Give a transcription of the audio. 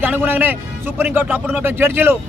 అనుగుణంగానే సుప్రీంకోర్టులో అప్పుడు ఉన్నటువంటి జడ్జీలు.